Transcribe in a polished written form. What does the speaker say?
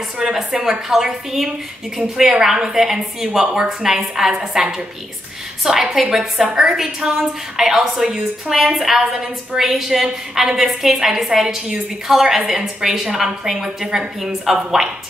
Sort of a similar color theme, you can play around with it and see what works nice as a centerpiece. So I played with some earthy tones. I also used plants as an inspiration, and in this case I decided to use the color as the inspiration on playing with different themes of white.